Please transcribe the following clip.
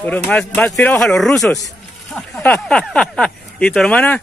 Pero más tirados a los rusos. ¿Y tu hermana?